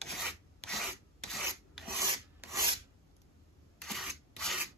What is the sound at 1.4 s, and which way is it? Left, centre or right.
Rub, centre.